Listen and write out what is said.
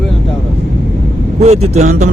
Kuwaiti তো এখন।